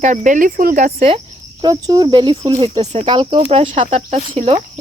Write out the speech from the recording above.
আর বেলি ফুল গাছে প্রচুর বেলি ফুল হইতেছে, কালকেও প্রায় 7-8টা ছিল।